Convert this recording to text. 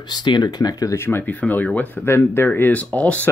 Standard connector that you might be familiar with. Then there is also